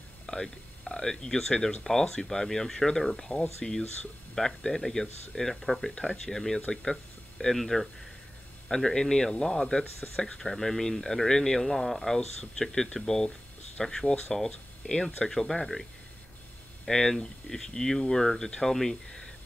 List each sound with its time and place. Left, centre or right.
0.3 s speech: centre